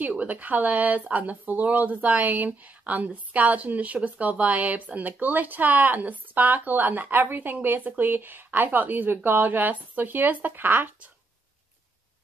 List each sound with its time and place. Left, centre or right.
0.0 s speech: right